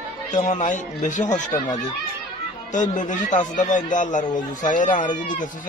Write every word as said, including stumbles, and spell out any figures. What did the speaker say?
তখন আই বেশি কষ্ট মাঝে। তো বিদেশে তাছাড়া বাইন্দা আল্লাহর ওজু সাইয়ের আর যদি কিছু।